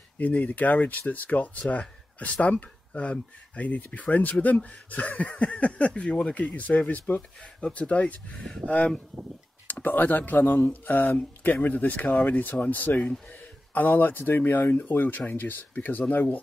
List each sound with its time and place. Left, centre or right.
0.2 s speech: left